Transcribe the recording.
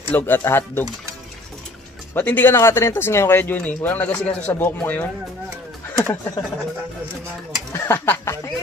Itlog at hotdog. Ba't hindi ka nakatrentas ngayon kaya Juni? Walang nagasikaso sa buhok mo ngayon?